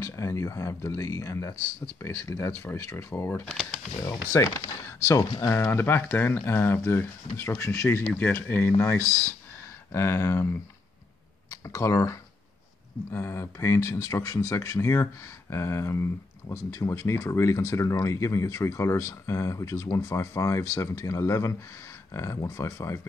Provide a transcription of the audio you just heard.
And you have the lee, and that's basically, that's very straightforward, as I always say. So on the back then of the instruction sheet, you get a nice color paint instruction section here. Wasn't too much need for it really, considering they're only giving you three colors, which is 155, 70 and 11. 155